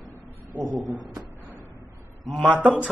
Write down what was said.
ઓહો, માતમ.